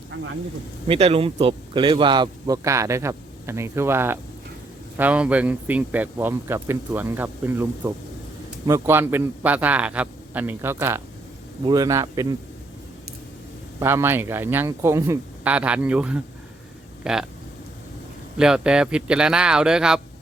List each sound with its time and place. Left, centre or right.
0.1 s speech: right
0.9 s speech: right
13.7 s speech: centre
18.3 s speech: centre